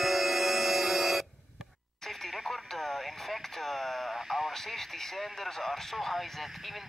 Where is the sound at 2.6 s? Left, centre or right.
Centre.